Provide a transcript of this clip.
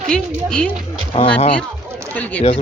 І набір кольє. Я.